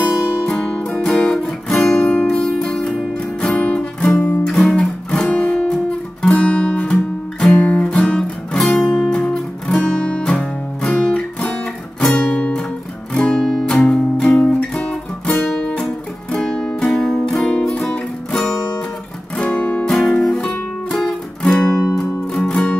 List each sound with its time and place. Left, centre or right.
0.5 s music: centre
3.4 s music: centre
4.5 s guitar: centre
6.9 s music: centre
7.5 s music: centre
8.8 s music: centre
13.1 s guitar: centre
14.5 s music: centre
19.3 s guitar: centre
19.8 s music: centre